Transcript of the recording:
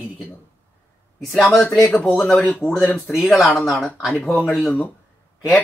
ഇരിക്കുന്നത്. ഇസ്ലാം മതത്തിലേക്ക് പോകുന്നവരിൽ കൂടുതലും സ്ത്രീകളാണെന്നാണ് അനുഭവങ്ങളിൽ നിന്നും.